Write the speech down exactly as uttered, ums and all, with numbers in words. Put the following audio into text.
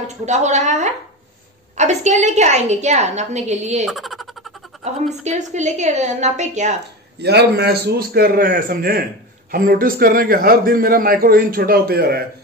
छोटा हो रहा है। अब स्केल लेके आएंगे क्या नापने के लिए? अब हम स्केल उसके लेके नापे क्या? यार महसूस कर रहे हैं, समझें, हम नोटिस कर रहे हैं कि हर दिन मेरा माइक्रो इंच छोटा होते जा रहा है।